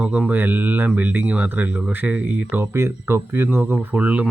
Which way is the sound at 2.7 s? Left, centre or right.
Right.